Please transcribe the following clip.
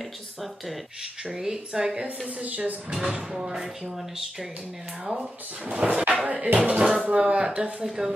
I just left it straight. So I guess this is just good for if you want to straighten it out. But if you want to blow out, definitely go